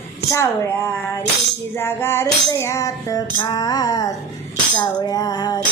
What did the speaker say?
सावळ्या हरीची जागा हृदयात खास, सावळ्या.